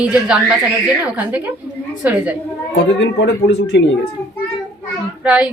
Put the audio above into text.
নিজের যান বাঁচানোর জন্য ওখান থেকে সরে যায়। কতদিন পরে পুলিশ উঠিয়ে নিয়ে গেছে? প্রায়।